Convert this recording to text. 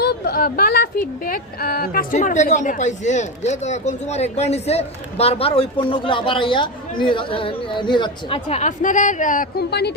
খুব বালা feedback customer ফিডব্যাকও আমরা পাইছি, হ্যাঁ, যে কনজিউমার একবার নিছে, বারবার ওই পণ্যগুলো আবার আইয়া নিয়ে যাচ্ছে। আচ্ছা, আপনারা কোম্পানিটা।